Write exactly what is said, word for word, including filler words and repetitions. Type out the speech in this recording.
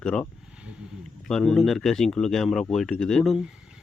இருக்கிறோம். பாருங்கள், inner கேசிங்குள்ளே camera போயிட்டு இருக்குது.